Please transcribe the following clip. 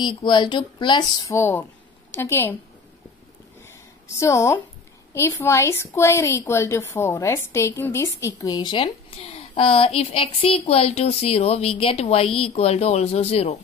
Equal to plus 4. Okay. So if y square equal to 4x, taking this equation, if x equal to 0, we get y equal to also 0.